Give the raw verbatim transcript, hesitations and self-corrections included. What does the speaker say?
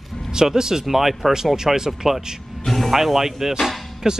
So this is my personal choice of clutch. I like this because